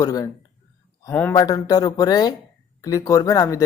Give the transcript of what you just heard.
করবেন। হোম বাটনটার উপরে ক্লিক করবেন। আমি।